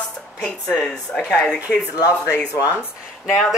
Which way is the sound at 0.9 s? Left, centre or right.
Centre.